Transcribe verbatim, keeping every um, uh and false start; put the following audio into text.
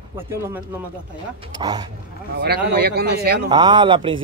Cuestión nos, nos mandó hasta allá. Ah. Ahora como ya conocemos. Ah, la principal.